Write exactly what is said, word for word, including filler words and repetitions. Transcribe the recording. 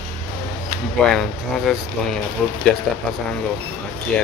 Bueno, entonces doña Ruth ya está pasando aquí.